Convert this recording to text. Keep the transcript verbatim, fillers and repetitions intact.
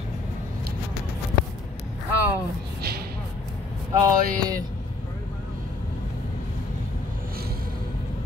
Oh. Oh, yeah.